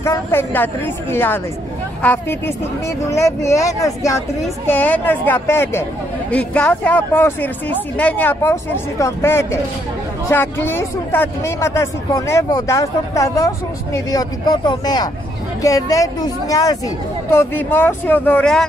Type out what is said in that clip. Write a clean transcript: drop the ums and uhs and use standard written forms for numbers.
Κάνουν 53.000. Αυτή τη στιγμή δουλεύει ένας για 3 και ένας για 5. Η κάθε απόσυρση σημαίνει απόσυρση των 5. Θα κλείσουν τα τμήματα συγχωνεύοντάς τον, θα δώσουν στον ιδιωτικό τομέα. Και δεν τους νοιάζει το δημόσιο δωρεάν.